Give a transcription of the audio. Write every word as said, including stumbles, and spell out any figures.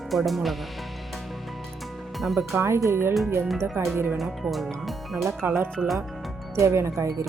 குடமிளகா. நம்ம காய்கறிகள் எந்த காய்கறி வேணால் போடலாம். நல்லா கலர்ஃபுல்லாக தேவையான காய்கறி.